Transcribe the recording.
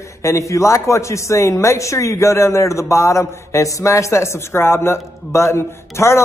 And if you like what you've seen, make sure you go down there to the bottom and smash that subscribe button. Turn on